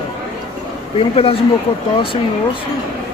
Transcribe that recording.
Peguei um pedaço de mocotó sem osso.